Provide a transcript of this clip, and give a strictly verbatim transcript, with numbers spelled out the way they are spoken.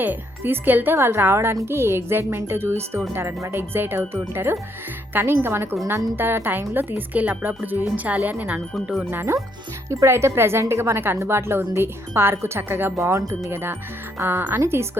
తీసుకెళ్తే వాళ్ళు రావడానికి ఎగ్జైట్మెంట్ చూపిస్తూ ఉంటారనమాట, ఎగ్జైట్ అవుతూ ఉంటారు. కానీ ఇంకా మనకు ఉన్నంత టైంలో తీసుకెళ్ళి అప్పుడప్పుడు చూపించాలి అని నేను అనుకుంటూ ఉన్నాను. ఇప్పుడైతే ప్రజెంట్గా మనకు అందుబాటులో ఉంది పార్కు, చక్కగా బాగుంటుంది కదా అని తీసుకు.